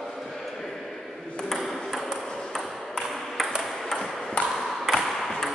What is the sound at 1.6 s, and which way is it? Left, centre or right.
Ping, centre.